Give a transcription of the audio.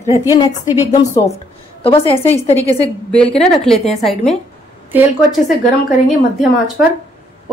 रहती है, next day भी एकदम सॉफ्ट। तो बस ऐसे इस तरीके से बेल के ना रख लेते हैं साइड में। तेल को अच्छे से गर्म करेंगे मध्यम आंच पर।